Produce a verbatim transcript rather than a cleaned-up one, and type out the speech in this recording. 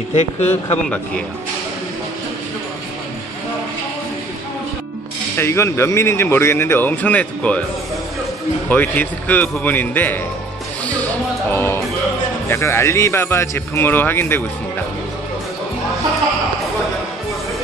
이테크 카본 바퀴예요. 자, 이건 몇 밀리인지 모르겠는데 엄청나게 두꺼워요. 거의 디스크 부분인데 어, 약간 알리바바 제품으로 확인되고 있습니다.